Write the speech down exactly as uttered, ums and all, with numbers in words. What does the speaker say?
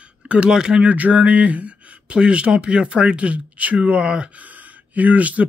Good luck on your journey. Please don't be afraid to, to uh, use the